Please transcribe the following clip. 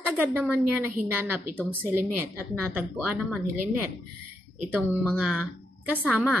Agad naman niya na hinanap itong si Lynette at natagpuan naman ni Lynette itong mga kasama.